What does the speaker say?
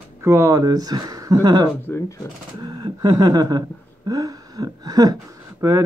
Koalas. That sounds interesting. But